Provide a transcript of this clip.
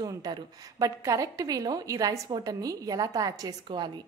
ఉంటారు. But correct వేలో ఈ రైస్ వాటర్ని ఎలా తయారు చేసుకోవాలి?